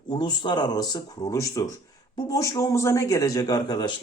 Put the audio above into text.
Uluslararası kuruluştur. Bu boşluğumuza ne gelecek arkadaşlar?